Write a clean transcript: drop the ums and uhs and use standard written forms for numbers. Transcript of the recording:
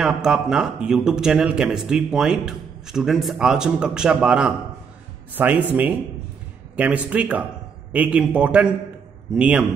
आपका अपना YouTube channel chemistry point. Students, आज हम कक्षा 12 साइंस में केमिस्ट्री का एक इम्पोर्टेंट नियम।